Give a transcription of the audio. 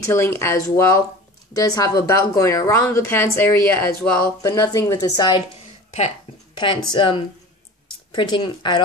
Detailing as well. Does have a belt going around the pants area as well, but nothing with the side pants printing at